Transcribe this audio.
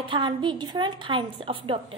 Can't be different kinds of doctors.